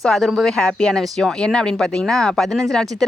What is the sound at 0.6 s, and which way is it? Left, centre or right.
Speech, left.